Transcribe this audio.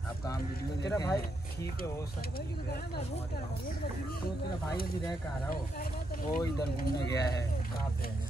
आपका हम वीडियो देखे तेरा भाई हैं। ठीक है, वो सब ठीक है। तो तेरा भाई अभी रह कहाँ रहा हो? वो इधर घूमने गया है। कहाँ पे है?